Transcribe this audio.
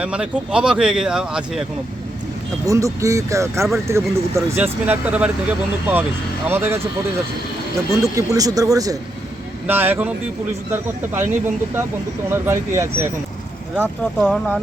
মানে খুব অবাক হয়ে আছে এখনো। বন্দুক কি কার বাড়ি থেকে বন্দুক উদ্ধার হয়েছে? জেসমিন আক্তারের বাড়ি থেকে বন্দুক পাওয়া গেছে, আমাদের কাছে ফুটেজ আছে। বন্দুক কি পুলিশ উদ্ধার করেছে? না, এখন অবধি পুলিশ উদ্ধার করতে পারেনি বন্দুকটা। বন্দুকটা ওনার বাড়িতেই আছে এখন। রাত্র তখন।